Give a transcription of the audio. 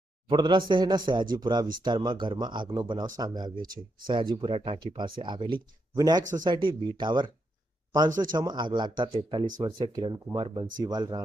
વડોદરા શહેરના સયાજીપુરા વિસ્તારમાં ઘરમાં આગનો બનાવ સામે આવ્યો છે. સયાજીપુરા ટાંકી પાસે આવેલી વિનાયક સોસાયટી બી ટાવર 506માં આગ લાગતા 43 વર્ષીય કિરણકુમાર બંસીવાલ.